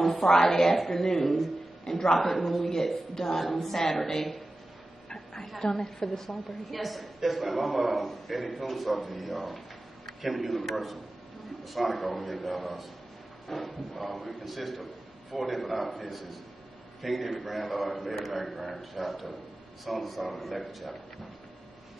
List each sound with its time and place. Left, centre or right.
0.1 s a woman's voice: centre
5.1 s a sound: centre
5.6 s a woman's voice: centre